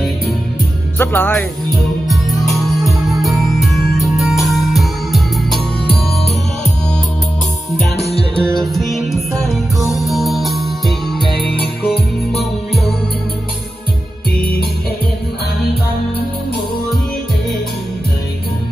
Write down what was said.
Rất là hay. Đàn lỡ phím sai cung, tình này cũng mong lung, tìm em ai bắn mũi tên.